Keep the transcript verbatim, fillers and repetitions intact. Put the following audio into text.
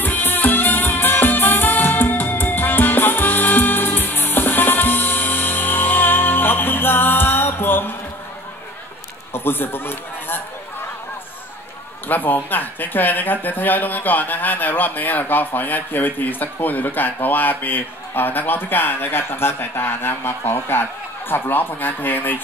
ขอบคุณครับผม ขอบคุณเสียงปรบมือด้วยนะฮะ ครับผมอ่ะเช่นเคยนะครับเดี๋ยวทยอยลงกันก่อนนะฮะในรอบนี้เราก็ขออนุญาตเคลียร์เวทีสักครู่หนึ่งแล้วกันเพราะว่ามีนักร้องพิการนะครับทางด้านสายตานะมาขอโอกาสขับร้องผลงานเพลงใน